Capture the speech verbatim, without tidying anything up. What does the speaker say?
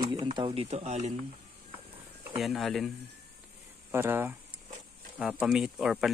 Ang tawag dito, alin. Ayan, alin. Para uh, pamihit or pan.